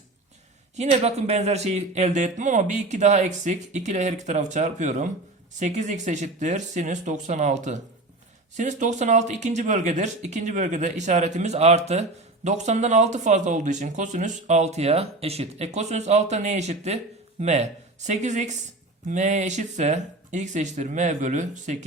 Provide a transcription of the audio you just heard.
Yine bakın benzer şeyi elde ettim ama bir 2 daha eksik. 2 ile her iki tarafı çarpıyorum. 8x eşittir sinüs 96. Sinüs 96 ikinci bölgedir. İkinci bölgede işaretimiz artı. 90'dan 6 fazla olduğu için kosinüs 6'ya eşit. Kosinüs 6 neye eşitti? M. 8x m'ye eşitse x eşittir m bölü 8.